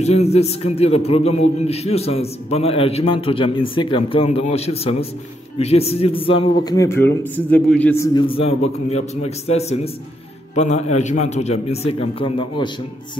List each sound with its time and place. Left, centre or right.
0.0 s a man's voice: left; by 8.2 s centre
8.3 s a man's voice: left